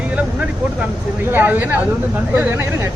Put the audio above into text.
நீங்களே முன்னாடி போட்டு காமிச்சிருந்தீங்க. அது வந்து நண்பர்கள். இருங்க.